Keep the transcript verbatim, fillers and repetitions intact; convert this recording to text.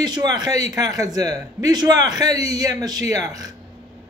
מישהו אחר ייקח את זה, מישהו אחר יהיה משיח.